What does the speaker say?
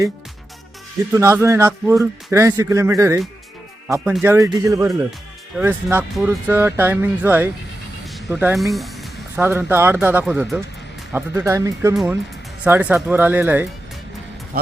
इथून अजूनही नागपूर 83 किलोमीटर आहे. आपण ज्यावेळेस डिझेल भरलं त्यावेळेस नागपूरचं टायमिंग जो आहे तो टायमिंग साधारणतः 8:10 दाखवत होतं. आता तो टायमिंग कमी होऊन 7:30वर आलेला आहे.